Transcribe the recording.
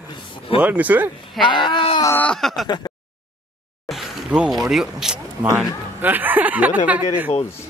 What, Nisur? Bro, what do you... Man. You're never getting holes.